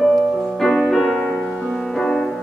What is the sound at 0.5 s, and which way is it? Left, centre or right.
Music, centre.